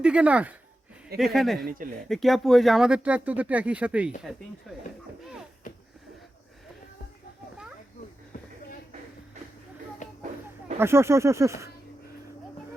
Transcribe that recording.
দিকে না, এখানে। নিচে। এ কি আপু, এই যে আমাদেরটা তোদেরটা একই সাথেই। হ্যাঁ, 300। আসো আসো আসো আসো।